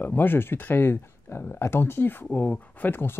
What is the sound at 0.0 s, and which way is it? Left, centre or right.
Speech, left.